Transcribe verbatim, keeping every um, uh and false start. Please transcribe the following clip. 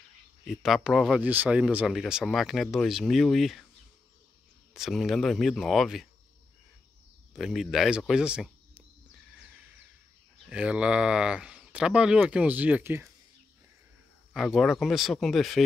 E tá a prova disso aí, meus amigos. Essa máquina é dois mil e, se não me engano, dois mil e nove, dois mil e dez, uma coisa assim. Ela trabalhou aqui uns dias aqui. Agora começou com defeito.